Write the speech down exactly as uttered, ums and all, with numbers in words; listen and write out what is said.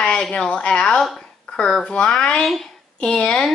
Diagonal out, curved line, in.